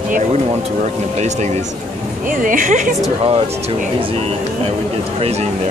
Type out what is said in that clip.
I wouldn't want to work in a place like this. Easy. It's too hot, too busy. I would get crazy in there.